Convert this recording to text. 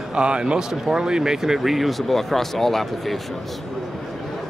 And most importantly, making it reusable across all applications.